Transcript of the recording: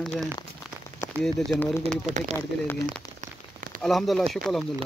हैं। ये इधर जानवरों के लिए पट्टे काट के ले गए हैं। अल्हम्दुलिल्लाह, शुक्र अल्हम्दुलिल्लाह।